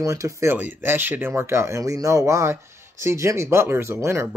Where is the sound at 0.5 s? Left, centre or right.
Right.